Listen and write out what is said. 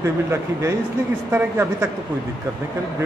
Table रखी गई, इसलिए इस तरह की अभी तक तो कोई दिक्कत नहीं। करीब।